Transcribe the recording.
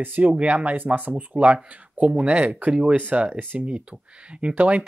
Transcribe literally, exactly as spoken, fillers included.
Ou ganhar mais massa muscular, como, né, criou essa, esse mito. Então é